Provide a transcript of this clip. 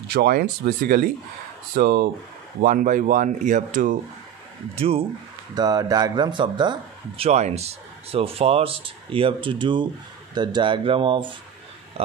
Joints basically. So one by one you have to do the diagrams of the joints. So first you have to do the diagram of